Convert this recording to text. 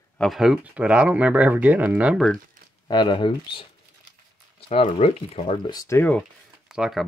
of Hoops, but I don't remember ever getting a numbered out of Hoops. It's not a rookie card, but still, it's like a